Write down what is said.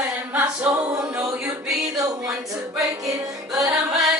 And my soul will know you'd be the one to break it. But I'm right.